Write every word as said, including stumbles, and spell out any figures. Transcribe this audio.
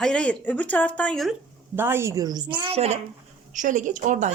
Hayır hayır, öbür taraftan yürü. Daha iyi görürüz biz. Şöyle. Nereden? Şöyle geç oradan.